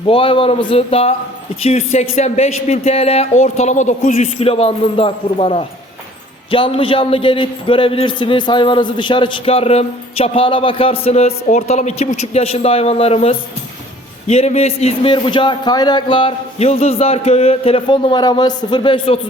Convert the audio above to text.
Bu hayvanımızı da 285.000 TL, ortalama 900 kilo bandında kurbana. Canlı canlı gelip görebilirsiniz. Hayvanınızı dışarı çıkarırım. Çapağına bakarsınız. Ortalama 2,5 yaşında hayvanlarımız. Yerimiz İzmir Buca Kaynaklar Yıldızlar Köyü. Telefon numaramız 0530.